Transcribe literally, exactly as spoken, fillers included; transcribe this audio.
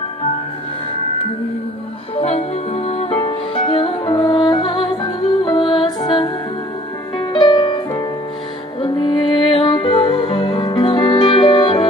Tuhan yang Maha Kuasa, limpahkan.